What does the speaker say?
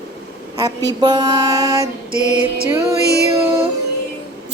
Happy birthday to you.